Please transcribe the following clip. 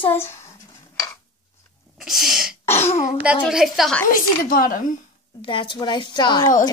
Says. Oh, that's what I thought. Let me see the bottom. That's what I thought. Oh,